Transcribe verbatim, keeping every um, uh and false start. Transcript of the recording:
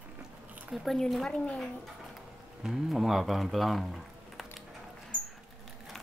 Ya banyune mari mene. Hmm, ngomong apa pelan-pelan.